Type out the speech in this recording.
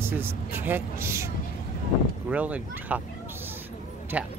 This is Ketch Grill and Tops. Tap.